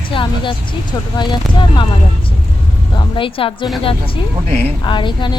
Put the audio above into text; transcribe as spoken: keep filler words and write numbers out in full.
আমি যাচ্ছি, ছোট ভাই যাচ্ছে আর মামা যাচ্ছে। তো আমরা এই চারজনে যাচ্ছি। আর এখানে।